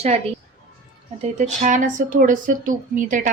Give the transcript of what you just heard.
आधी आता इथं छान असं थोडंसं तूप मी इथं.